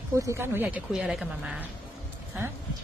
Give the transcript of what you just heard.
พูดสิคะหนูอยากจะคุยอะไรกับมาม่า ฮะ?